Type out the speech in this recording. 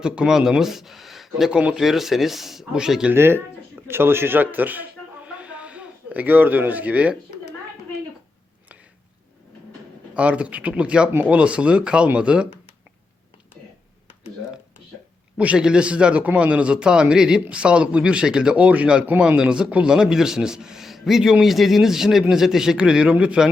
Kumandamız ne komut verirseniz bu şekilde çalışacaktır. Gördüğünüz gibi artık tutukluk yapma olasılığı kalmadı. Güzel. Bu şekilde sizler de kumandanızı tamir edip sağlıklı bir şekilde orijinal kumandanızı kullanabilirsiniz. Videomu izlediğiniz için hepinize teşekkür ediyorum. Lütfen.